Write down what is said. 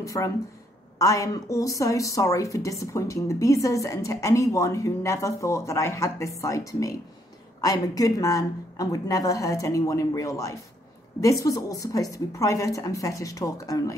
From I am also sorry for disappointing the Beezers and to anyone who never thought that I had this side to me. I am a good man and would never hurt anyone in real life. This was all supposed to be private and fetish talk only.